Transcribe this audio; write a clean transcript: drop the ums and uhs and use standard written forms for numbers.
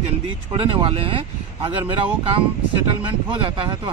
जल्दी छोड़ने वाले हैं। अगर मेरा वो काम सेटलमेंट हो जाता है तो।